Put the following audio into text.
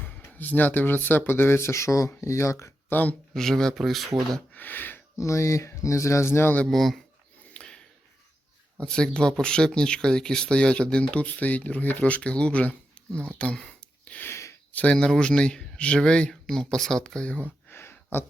Зняти вже це, подивитися, що і як там живе происходит. Ну і не зря зняли, бо оцих два подшипничка, які стоять, один тут стоїть, другий трошки глубже. Ну там цей наружний живий, ну, посадка його. А